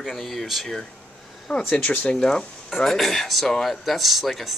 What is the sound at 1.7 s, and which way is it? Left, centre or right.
Speech, left.